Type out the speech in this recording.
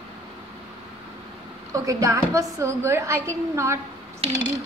Okay, that was so good. I cannot see the